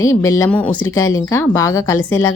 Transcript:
బెల్లము ఉసిరికాయలు ఇంకా బాగా కలిసేలాగా.